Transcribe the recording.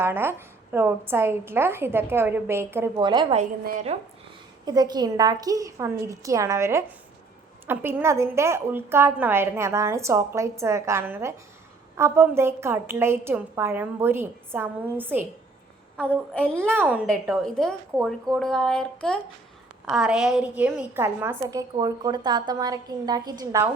ആണ് റോഡ് സൈഡിൽ ഇതൊക്കെ ഒരു ബേക്കറി പോലെ വൈകുന്നേരം ഇതൊക്കെ ഉണ്ടാക്കി വന്നിരിക്കുകയാണ് അവർ. പിന്നെ അതിന്റെ ഉദ്ഘാടനമായിരുന്നേ, അതാണ് ചോക്ലേറ്റ്സ് കാണുന്നത്. അപ്പം ദേ കട്ട്ലേറ്റും പഴംപൊരിയും സമൂസയും അത് എല്ലാം ഉണ്ട് കേട്ടോ. ഇത് കോഴിക്കോടുകാർക്ക് അറിയായിരിക്കും, ഈ കൽമാസൊക്കെ കോഴിക്കോട് താത്തമാരൊക്കെ ഉണ്ടാക്കിയിട്ടുണ്ടാവും.